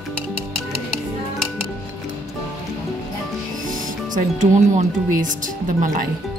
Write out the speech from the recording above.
So I don't want to waste the malai.